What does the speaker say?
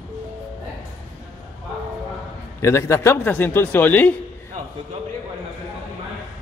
É daqui da tampa que tá saindo todo esse óleo aí? Não, foi o que eu abri agora, mas a pressão tem mais.